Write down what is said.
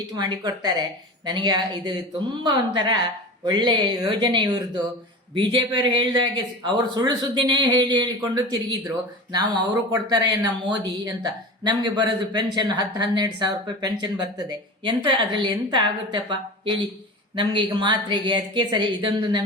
ಮಾಡಿ ಕೊಡ್ತಾರೆ. ನನಗೆ ಇದು ತುಂಬ ಒಂಥರ ಒಳ್ಳೆಯ ಯೋಜನೆ ಇವ್ರದ್ದು. ಬಿಜೆಪಿಯವರು ಹೇಳಿದಾಗೆ ಅವರು ಸುಳ್ಳು ಸುದ್ದಿನೇ ಹೇಳಿ ಹೇಳಿಕೊಂಡು ತಿರುಗಿದ್ರು. ನಾವು ಅವರು ಕೊಡ್ತಾರೆ ನಮ್ಮ ಮೋದಿ ಅಂತ. ನಮಗೆ ಬರೋದು ಪೆನ್ಷನ್ 10-12 ಸಾವಿರ ರೂಪಾಯಿ ಪೆನ್ಷನ್ ಬರ್ತದೆ. ಎಂತ ಅದರಲ್ಲಿ ಎಂತ ಆಗುತ್ತಪ್ಪ ಹೇಳಿ? ನಮಗೆ ಈಗ ಮಾತ್ರೆಗೆ ಅದಕ್ಕೆ ಸರಿ ಇದೊಂದು.